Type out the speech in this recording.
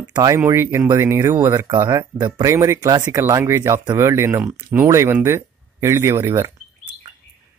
தாய்மொழி என்பதை நிறுவுவதற்காக The Primary Classical Language of the World என்னும் நூலை எழுதியவர் இவர்.